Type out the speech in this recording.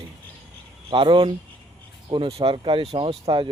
কারণ কোনো সরকারি সংস্থা।